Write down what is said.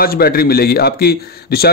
Battery मिलेगी आपकी। Recharge.